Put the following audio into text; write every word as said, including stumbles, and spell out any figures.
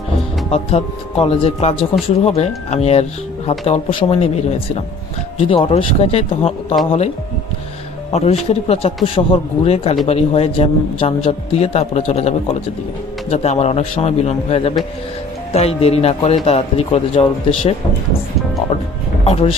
অর্থাৎ কলেজের ক্লাস যখন শুরু হবে আমি এর হাতে অল্প সময় নিয়ে বের হয়েছিলাম। যদি অটোরিক্সায় যাই তাহলে অটোরিক্সাটি পুরো চাঁদপুর শহর ঘুরে কালীবাড়ি হয়ে জ্যাম যানজট দিয়ে তারপরে চলে যাবে কলেজের দিকে, যাতে আমার অনেক সময় বিলম্ব হয়ে যাবে। তাই দেরি না করে তাড়াতাড়ি কলেজে যাওয়ার উদ্দেশ্যে অটো।